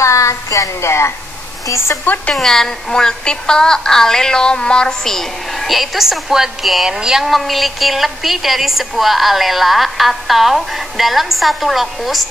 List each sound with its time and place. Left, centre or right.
0.0 s a sound: left
0.8 s speech: left
2.3 s a woman's voice: centre